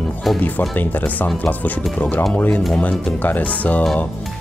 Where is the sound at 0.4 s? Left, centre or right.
Left.